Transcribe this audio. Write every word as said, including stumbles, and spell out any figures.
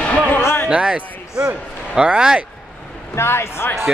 Nice. Good. All right. Nice. Nice.